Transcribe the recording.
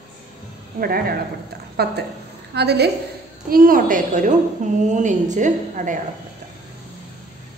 ഇവിടെ അടയാളപ്പെടുത്താം 10. അതിൽ ഇങ്ങോട്ടേക്കൊരു 3 ഇഞ്ച് അടയാളപ്പെടുത്താം.